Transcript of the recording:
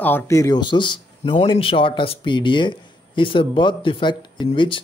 Arteriosus, known in short as PDA, is a birth defect in which